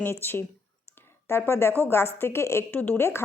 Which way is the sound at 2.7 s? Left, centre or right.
Left.